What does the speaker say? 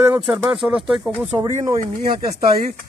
Pueden observar, solo estoy con un sobrino y mi hija que está ahí.